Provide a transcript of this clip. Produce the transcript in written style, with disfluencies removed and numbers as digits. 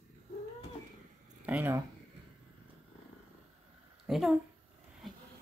I know. Lay down.